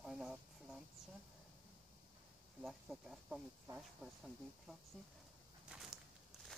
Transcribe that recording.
Einer Pflanze, vielleicht vergleichbar mit Fleischfressern Wildpflanzen.